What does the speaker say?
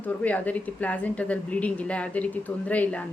ಯಾವುದೇ ರೀತಿ ಪ್ಲಾಸೆಂಟದಲ್ಲಿ ಬ್ಲೀಡಿಂಗ್ ಇಲ್ಲ, ಯಾವುದೇ ರೀತಿ ತೊಂದರೆ ಇಲ್ಲ.